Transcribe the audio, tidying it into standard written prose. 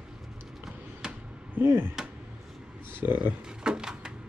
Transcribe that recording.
Yeah, it's